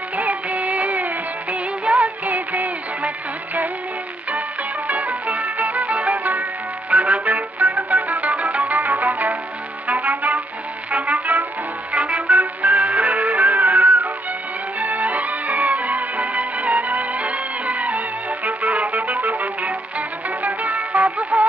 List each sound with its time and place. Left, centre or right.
0.1 s music of bollywood: right
4.8 s music: right